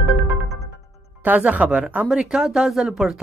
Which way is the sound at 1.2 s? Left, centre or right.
Right.